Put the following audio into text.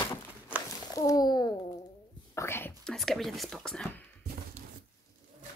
Oh, okay, let's get rid of this box now.